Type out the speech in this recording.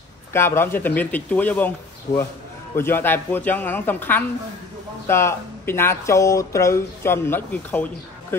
ការបារម្ភចេះតែមានតិចតួចហ៎បងព្រោះយើងតែប្រកួតចឹងអាហ្នឹងសំខាន់តើពីណាចូលត្រូវចំចំណុចគឺខូច។